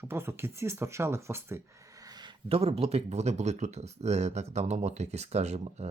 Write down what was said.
Щоб просто в кінці стирчали хвости. Добре було б, якби вони були тут там намотані якісь, скажімо,